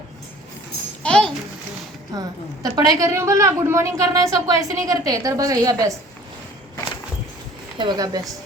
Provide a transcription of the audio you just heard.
हाँ, तर पढ़ाई कर रही हूँ बोल ना. गुड मॉर्निंग करना है सबको, ऐसे नहीं करते. तर बघा ही अभ्यास, हे बघा अभ्यास.